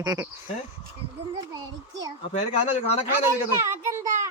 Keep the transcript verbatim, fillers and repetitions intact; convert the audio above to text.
ഏ? അതെന്താ പേരയ്ക്കോ? ആ പേരക്ക ആനാ, ആനക്കായനാ ചോദിക്കുന്നത്. അതെന്താ?